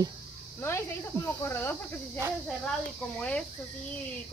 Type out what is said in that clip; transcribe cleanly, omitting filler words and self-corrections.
No, y se hizo como corredor porque si se hace cerrado y como es así.